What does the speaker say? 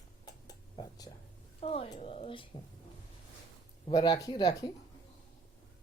আচ্ছা। ওরে বাবা। এবার রাখি রাখি।